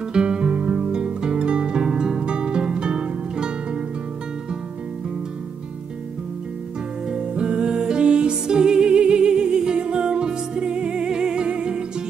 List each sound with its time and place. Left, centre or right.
0.1 s music: right
7.1 s music: right